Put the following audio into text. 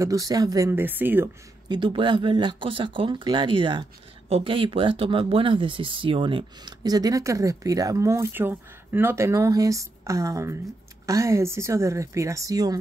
Que tú seas bendecido y tú puedas ver las cosas con claridad, ¿ok? Y puedas tomar buenas decisiones. Dice, tienes que respirar mucho, no te enojes, haz ejercicios de respiración.